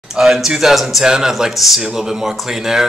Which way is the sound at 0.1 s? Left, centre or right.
Centre.